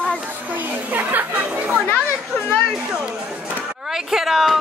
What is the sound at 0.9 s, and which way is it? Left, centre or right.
Chatter, right.